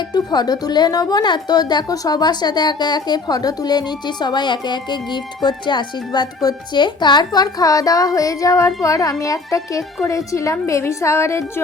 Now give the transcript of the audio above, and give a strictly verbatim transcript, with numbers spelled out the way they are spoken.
একটু ফটো তুলে নেবো না? তো দেখো, সবার সাথে একে একে ফটো তুলে নিচ্ছি, সবাই একে একে গিফট করছে, আশীর্বাদ করছে। তারপর খাওয়া দাওয়া হয়ে যাওয়ার পর আমি একটা কেক করেছিলাম বেবি শাওয়ারের জন্য।